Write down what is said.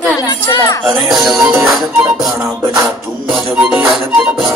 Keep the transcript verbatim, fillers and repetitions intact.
गाना चला। अरे आजा बेबी आजा तेरा गाना बजा दूं, आजा बेबी आजा तेरा गाना।